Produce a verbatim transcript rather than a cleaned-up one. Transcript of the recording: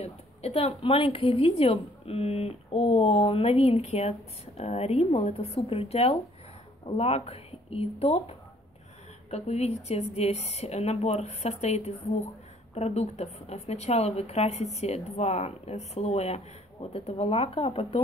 Это маленькое видео о новинке от Rimmel, это Super Gel, лак и топ. Как вы видите, здесь набор состоит из двух продуктов. Сначала вы красите два слоя вот этого лака, а потом